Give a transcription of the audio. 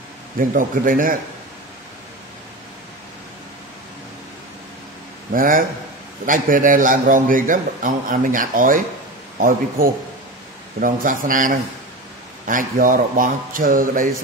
យើងត្រូវគិតអីហ្នឹងមែនហើយ។ ស្ដេចពេលដែលឡើងរងរាជទៅ អង្គអនុញ្ញាតឲ្យពិភពក្នុងសាសនាហ្នឹងអាចយករបស់ឈើក្តី។